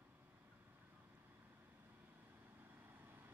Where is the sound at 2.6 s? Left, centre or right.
Right.